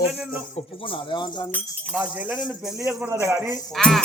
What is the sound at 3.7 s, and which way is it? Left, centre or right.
Speech, centre.